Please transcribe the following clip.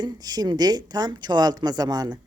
Şimdi tam çoğaltma zamanı.